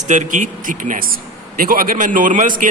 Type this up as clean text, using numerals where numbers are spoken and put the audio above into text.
की थिकनेस। देखो अगर मैं नॉर्मल स्केल।